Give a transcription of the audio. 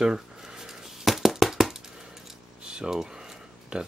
So that